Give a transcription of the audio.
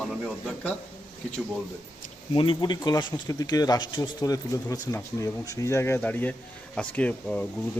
মাননীয় অধ্যক্ষা কিছু বলবেন। মণিপুরী কলা সংস্কৃতিকে রাষ্ট্রীয় স্তরে তুলে ধরেছেন আপনি এবং সেই জায়গায় দাঁড়িয়ে আজকে গুরুদেব।